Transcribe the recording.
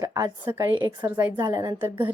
आज सकाळी एक्सरसाइज झाल्यानंतर घरी.